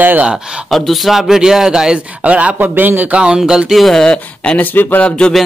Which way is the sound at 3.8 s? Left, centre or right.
Centre.